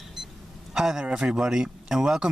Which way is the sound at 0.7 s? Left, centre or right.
Centre.